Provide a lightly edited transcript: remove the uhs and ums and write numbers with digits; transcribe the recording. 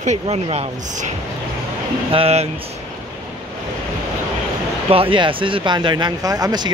Quick run rounds. But yeah, so this is Bandai Nankai. I'm actually